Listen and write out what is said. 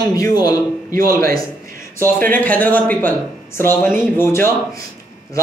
You all guys. So after that, Hyderabad people, Sravani, Roja,